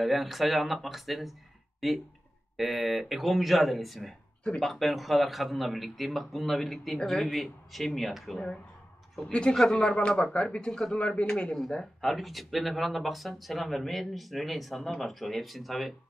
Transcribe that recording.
Yani kısaca anlatmak istediğiniz bir ego mücadelesi mi? Tabii. Bak ben o kadar kadınla birlikteyim, bak bununla birlikteyim gibi bir şey mi yapıyorlar? Evet. Bütün Çok ilginç. kadınlar bana bakar. Bütün kadınlar benim elimde. Halbuki tiplerine falan da baksan selam vermeye erinirsin. Öyle insanlar var çoğu. Hepsini tabii.